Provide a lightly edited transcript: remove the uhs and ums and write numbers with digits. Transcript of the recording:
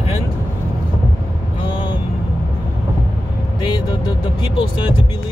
End, the people started to believe.